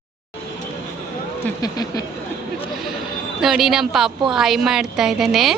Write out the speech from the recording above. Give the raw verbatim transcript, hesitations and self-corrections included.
ನೋಡಿ, ನಮ್ಮ ಪಾಪು ಹಾಯ್ ಮಾಡ್ತಾ ಇದ್ದಾನೆ.